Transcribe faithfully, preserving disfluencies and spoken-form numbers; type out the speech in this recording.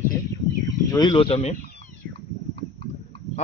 જોઈ લો તમે.